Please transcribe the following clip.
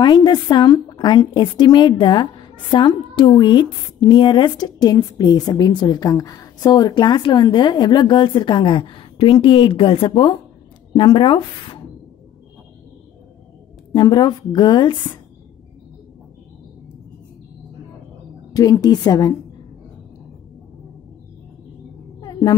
Find the sum and estimate the sum to its nearest tens place அப்படின்னு சொல்லியிருக்காங்க. So ஒரு கிளாஸில் வந்து எவ்வளோ கேர்ள்ஸ் இருக்காங்க? 28 கேர்ள்ஸ். அப்போது number of girls 27.